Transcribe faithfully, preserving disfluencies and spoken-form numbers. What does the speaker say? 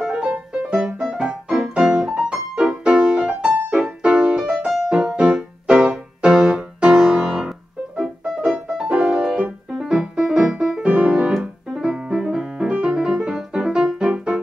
(no speech)